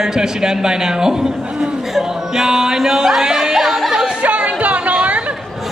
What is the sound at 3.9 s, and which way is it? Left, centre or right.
Music, centre.